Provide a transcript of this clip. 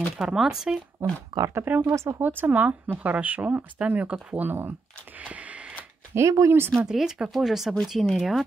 Информации. О, карта прям у вас выходит сама. Ну хорошо, оставим ее как фоновую. И будем смотреть, какой же событийный ряд.